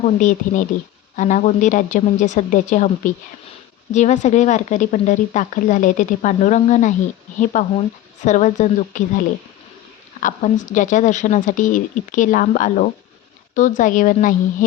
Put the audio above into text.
अनागोंदी येथे नेली. अनागोंदी राज्य म्हणजे सध्याचे हम्पी. जेव्हा सगळे वारकरी पंढरीत दाखल झाले, तेथे पांडुरंग नाही हे पाहून सर्वच जण दुःखी झाले. आपण ज्याच्या दर्शनासाठी इतके लांब आलो तोच जागेवर नाही हे.